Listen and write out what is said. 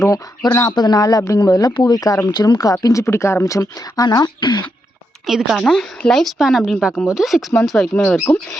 ஒரு 40 நாள் அப்படிங்கும்போதெல்லாம் பூ வைக்க ஆரம்பிச்சிடும், பிஞ்சு பிடிக்க ஆரம்பிச்சிடும். ஆனால் இதுக்கான லைஃப் ஸ்பேன் அப்படின்னு பார்க்கும்போது 6 மந்த்ஸ் வரைக்குமே இருக்கும்.